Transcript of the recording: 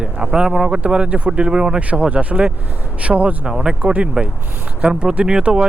আপনারা মনে করতে পারেন যে ফুড ডেলিভারি অনেক সহজ, আসলে সহজ না, অনেক কঠিন ভাই। কারণ প্রতিনিয়ত।